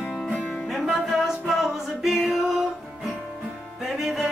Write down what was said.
Remember those walls of you, baby.